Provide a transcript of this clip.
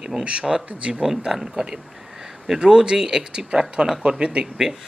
এবং সৎ জীবন দান করেন। রোজ এই একটি প্রার্থনা করবে, দেখবে।